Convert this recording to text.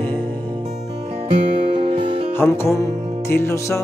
Han kom til og sa.